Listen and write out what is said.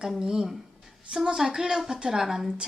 작가님 20살 클레오파트라라는